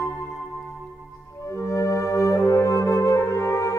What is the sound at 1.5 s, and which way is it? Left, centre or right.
Music, left.